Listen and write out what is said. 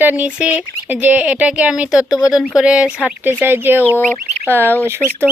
নিছি যে এটাকে আমি তত্ত্বাবধান করে ছাড়তে চাই যে ও সুস্থ।